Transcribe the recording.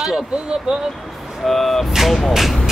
Club. FOMO.